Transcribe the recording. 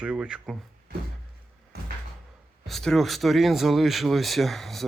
Живочку. З трьох сторін залишилося.